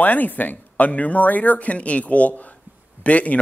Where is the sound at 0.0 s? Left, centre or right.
Left.